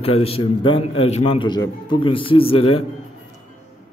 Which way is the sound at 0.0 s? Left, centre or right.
Left.